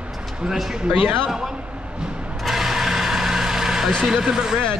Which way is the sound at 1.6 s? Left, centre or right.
Right.